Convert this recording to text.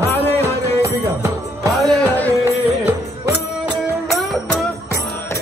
Hare Hare, Hare Hare. Hare Rama.